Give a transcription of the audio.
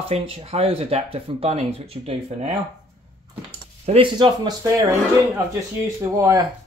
Inch hose adapter from Bunnings, which will do for now. So this is off my spare engine. I've just used the wire.